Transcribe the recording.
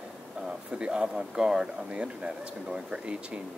For the avant-garde on the internet. It's been going for 18